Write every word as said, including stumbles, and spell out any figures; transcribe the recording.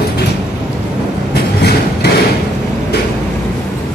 (no speech)